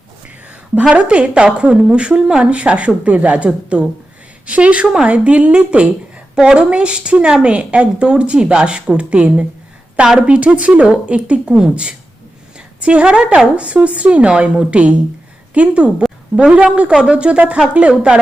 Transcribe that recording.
ভারতে তখন মুসলমান শাসকদের রাজত্ব। সেই সময় দিল্লিতে পরমেষ্ঠী নামে এক দর্জি বাস করতেন। তার পিঠে ছিল একটি কুঁজ। চেহারাটাও সুশ্রী নয় মোটেই, কিন্তু বহিরঙ্গে কদর্যতা থাকলেও তার